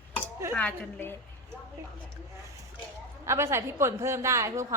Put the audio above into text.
ปลาจนเละ เอาไปใส่พริกป่นเพิ่มได้เพื่อความ